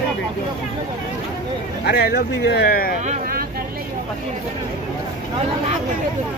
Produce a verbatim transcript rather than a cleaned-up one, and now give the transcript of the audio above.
अरे हेलो भी।